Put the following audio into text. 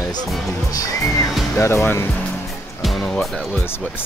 Nice beach. The other one, I don't know what that was, but the